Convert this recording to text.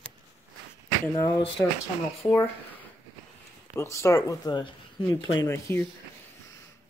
And now let's start Terminal 4. We'll start with the new plane right here.